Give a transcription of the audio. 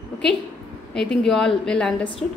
Okay, I think you all will understood.